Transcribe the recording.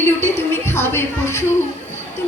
লুটে তুমি খাবে পশু।